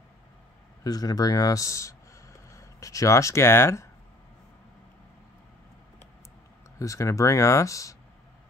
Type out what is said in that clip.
Who's going to bring us to Josh Gad, who's going to bring us